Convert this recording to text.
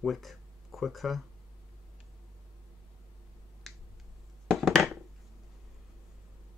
Wick quicker.